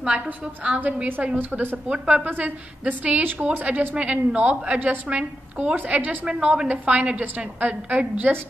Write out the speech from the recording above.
Microscopes, arms and base are used for the support purposes. The stage, coarse adjustment and knob adjustment, coarse adjustment knob and the fine adjustment.